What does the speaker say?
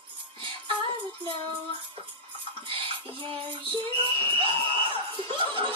I would know. Yeah, you.